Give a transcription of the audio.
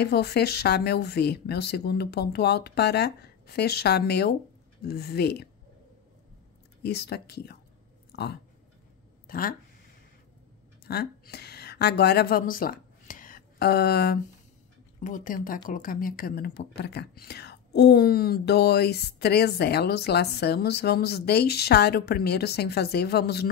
E vou fechar meu V, meu segundo ponto alto para fechar meu V. Isto aqui, ó, ó, tá? Tá? Agora, vamos lá. Vou tentar colocar minha câmera um pouco pra cá. 1, 2, 3 elos, laçamos, vamos deixar o primeiro sem fazer, vamos no